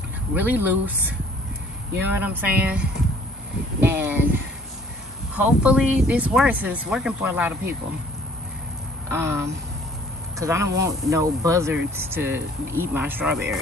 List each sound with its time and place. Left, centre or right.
0.3 s speech: centre
5.4 s speech: centre
9.1 s speech: centre